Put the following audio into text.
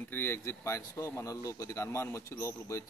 Entry exit పాయింట్స్లో మన వాళ్ళు కొద్దిగా అనుమానం వచ్చి లోపల పోయి.